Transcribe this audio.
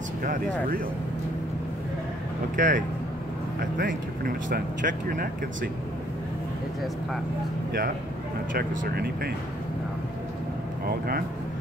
God, he's real. Okay, I think you're pretty much done. Check your neck and see. It just popped. Yeah. Now check, is there any pain? No. All gone?